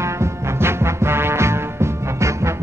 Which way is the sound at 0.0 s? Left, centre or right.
Right.